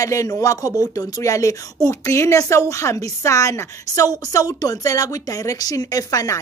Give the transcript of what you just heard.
Le nowakho bowudonsa uya le, ugcine sewuhambisana, sewudonsela kwi-direction efanayo.